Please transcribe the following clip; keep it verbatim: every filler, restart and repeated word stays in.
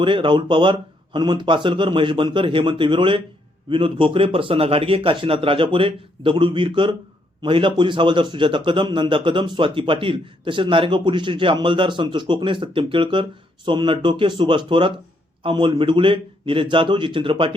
राहुल पवार, हनुमंत पासलकर, महेश बनकर, हेमंत विरोळे, विनोद भोकरे, प्रसन्ना घाटगे, काशीनाथ राजापुरे, दगडू वीरकर, महिला पोलीस हवालदार सुजाता कदम, नंदा कदम, स्वाती पाटील तसेच नारायणगाव पोलीस स्टेशनचे अंमलदार संतोष कोकणे, सत्यम केळकर, सोमनाथ डोके, सुभाष थोरात, अमोल मिडगुले, निलेश जाधव, जितेंद्र पाटील.